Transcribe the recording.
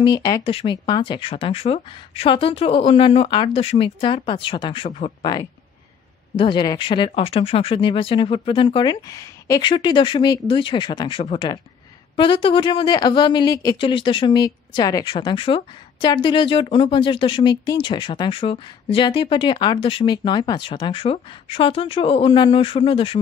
1.51%, স্বতন্ত্র ও অন্যান্য 8.45% ভোট পায়। 2001 সালের অষ্টম সংসদ নির্বাচনে ভোট প্রদান করেন 61.26% ভোটার। প্রদত্ত ভোটের মধ্যে আওয়ামী লীগ 41.41%, চার দলীয় জোট 49.36%, জাতীয় পার্টি 8.95%, স্বতন্ত্র ও অন্যান্য 0।